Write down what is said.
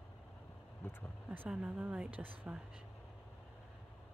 Which one? I saw another light just flash.